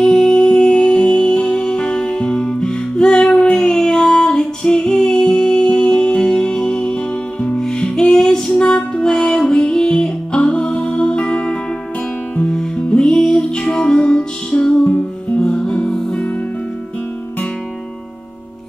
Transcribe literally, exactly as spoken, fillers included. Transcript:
The reality is not where we are. We've traveled so far.